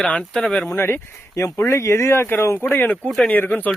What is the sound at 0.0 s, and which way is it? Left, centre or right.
Speech, left.